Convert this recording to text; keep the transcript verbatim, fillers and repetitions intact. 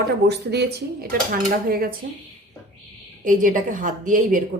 ওটা বসতে দিয়েছি, এটা ঠান্ডা হয়ে গেছে। এই যে এটাকে হাত দিয়েই বের করতে।